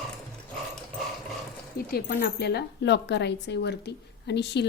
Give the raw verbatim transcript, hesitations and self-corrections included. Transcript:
इथे पण आपल्याला लॉक करायचं आहे वरती आणि शिलाई.